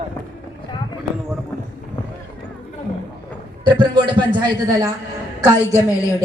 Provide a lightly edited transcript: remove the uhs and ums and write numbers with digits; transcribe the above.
തൃപ്രങ്ങോട് പഞ്ചായത്ത് തല കായികമേളയുടെ.